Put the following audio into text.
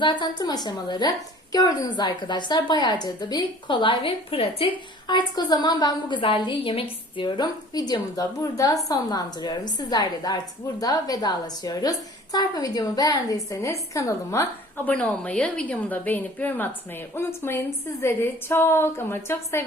Zaten tüm aşamaları gördünüz arkadaşlar. Bayağıca da bir kolay ve pratik. Artık o zaman ben bu güzelliği yemek istiyorum. Videomu da burada sonlandırıyorum. Sizlerle de artık burada vedalaşıyoruz. Tarif videomu beğendiyseniz kanalıma abone olmayı, videomu da beğenip yorum atmayı unutmayın. Sizleri çok ama çok seviyorum.